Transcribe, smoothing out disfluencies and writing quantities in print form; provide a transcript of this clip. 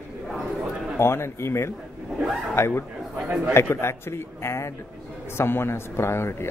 On an email, I could actually add someone as priority.